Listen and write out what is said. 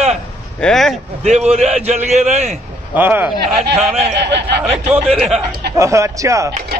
हैं? दे बोल रहे जल गए रहे। हाँ। आज खाना है, खाना क्यों दे रहे हैं? अच्छा।